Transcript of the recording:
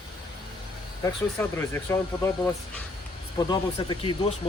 Так що все, друзі, якщо вам сподобався такий душ,